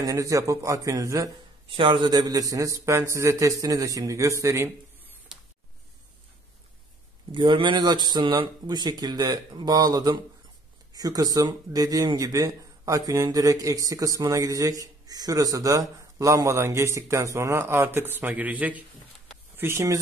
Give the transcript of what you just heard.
Kendiniz yapıp akünüzü şarj edebilirsiniz. Ben size testini de şimdi göstereyim. Görmeniz açısından bu şekilde bağladım. Şu kısım dediğim gibi akünün direkt eksi kısmına gidecek. Şurası da lambadan geçtikten sonra artı kısma girecek. Fişimizi